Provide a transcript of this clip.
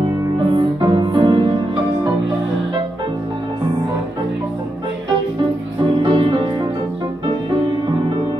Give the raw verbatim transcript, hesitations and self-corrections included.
(no speech)